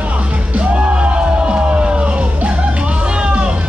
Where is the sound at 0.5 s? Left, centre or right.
Right.